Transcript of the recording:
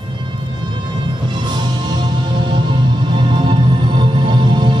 (no speech)